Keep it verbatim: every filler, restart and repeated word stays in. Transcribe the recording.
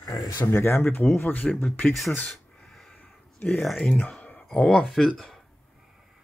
Som jeg gerne vil bruge, for eksempel Pixels. Det er en overfed.